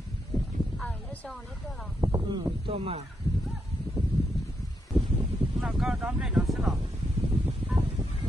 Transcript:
Ờ, nó xong nó tôi là. Ừ, tôi mà. Nó có đóm này nó sẽ lọ.